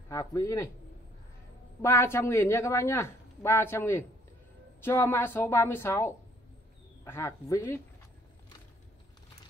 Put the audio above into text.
Hạc vĩ này. 300.000 nha các bác nhá. 300.000. Cho mã số 36. Hạc vĩ.